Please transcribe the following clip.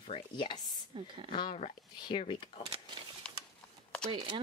It, yes. Okay. All right, here we go. Wait, and